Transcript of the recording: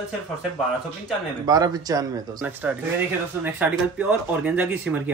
सिर्फ और सिर्फ 1295 में। 1295। तो नेक्स्ट आर्टिकल। तो ये देखिए दोस्तों next article pure organza की सिमर की।